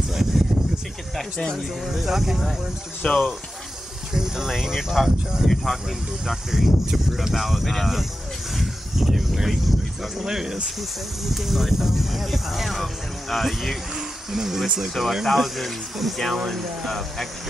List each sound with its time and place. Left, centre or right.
0.1 s a sound: centre
1.1 s speech: centre
1.9 s speech: centre
3.0 s speech: left
4.1 s speech: centre
8.5 s a sound: centre
10.1 s speech: centre
13.9 s speech: centre